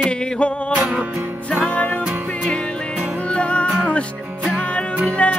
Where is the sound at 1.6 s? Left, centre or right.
Left.